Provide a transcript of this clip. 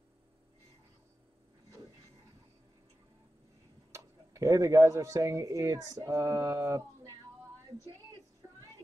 Okay, the guys are saying it's